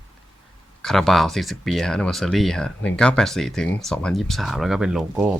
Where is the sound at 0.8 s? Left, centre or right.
Centre.